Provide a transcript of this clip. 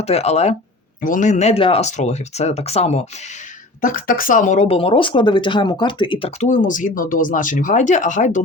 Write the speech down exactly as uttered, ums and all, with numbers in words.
Але вони не для астрологів. Це так само. Так, так само робимо розклади, витягаємо карти і трактуємо згідно до значень в гайді, а гайд до